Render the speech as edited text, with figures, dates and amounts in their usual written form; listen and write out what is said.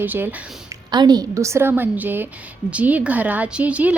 पाहिजे. आणि दुसरं म्हणजे जी घराची जी.